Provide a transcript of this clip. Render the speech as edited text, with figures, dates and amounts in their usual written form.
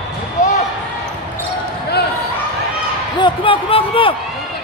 Come on, come on, come on, come on.